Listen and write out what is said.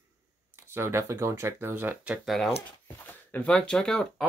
So definitely go and check that out. In fact, check out